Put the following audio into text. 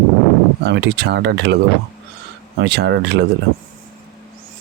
আমি ঠিক ছানাটা ঢেলে দেবো। আমি ছানাটা ঢেলে দিলাম।